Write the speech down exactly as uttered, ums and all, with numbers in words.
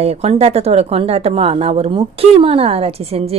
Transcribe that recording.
கொண்டாட்டத்தோட கொண்டாட்டமாக நான் ஒரு முக்கியமான ஆராய்ச்சி செஞ்சு.